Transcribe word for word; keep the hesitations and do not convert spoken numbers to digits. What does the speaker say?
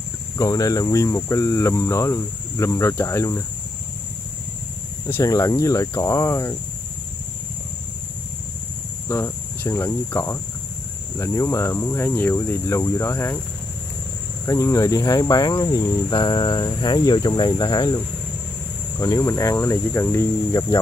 Còn đây là nguyên một cái lùm nó luôn, lùm rau chạy luôn nè. Nó xen lẫn với lại cỏ, nó xen lẫn với cỏ. Là nếu mà muốn hái nhiều thì lù vô đó hái. Có những người đi hái bán thì người ta hái vô trong này người ta hái luôn. Còn nếu mình ăn cái này chỉ cần đi gặp vòng.